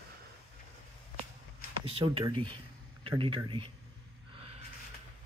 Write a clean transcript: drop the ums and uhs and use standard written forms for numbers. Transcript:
It's so dirty. Dirty, dirty.